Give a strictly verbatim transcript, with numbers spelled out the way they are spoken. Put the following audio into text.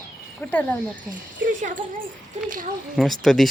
कुठं लावल्यात तुम्ही? मस्त दिस.